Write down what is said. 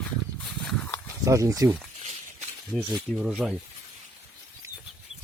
Саджанців. Дивіться, який врожай.